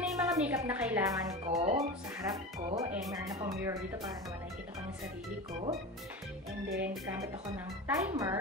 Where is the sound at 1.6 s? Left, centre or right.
Centre.